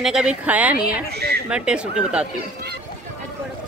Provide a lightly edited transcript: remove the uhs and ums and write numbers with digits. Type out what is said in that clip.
मैंने कभी खाया नहीं है, मैं टेस्ट करके बताती हूँ।